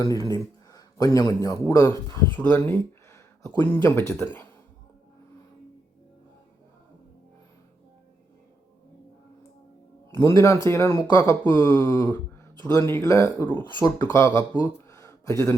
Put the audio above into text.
தண்ணி கொஞ்சம் கொஞ்சம் கூட சுடு தண்ணி, கொஞ்சம் பச்சை தண்ணி. முந்தி நான் செய்கிறேன் 3/4 கப்பு சுடு தண்ணிக்குள்ள ஒரு சொட்டு கப்பு பச்சை தண்ணி.